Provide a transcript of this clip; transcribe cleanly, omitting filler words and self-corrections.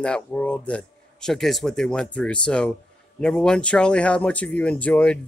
That world that showcase what they went through. So, number one, Charlie, how much have you enjoyed